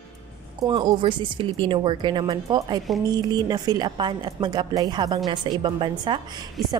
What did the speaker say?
Kung ang overseas Filipino worker naman po ay pumili na fill upan at mag-apply habang nasa ibang bansa, isa